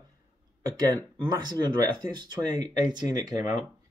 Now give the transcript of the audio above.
Again, massively underrated. I think it's 2018 it came out.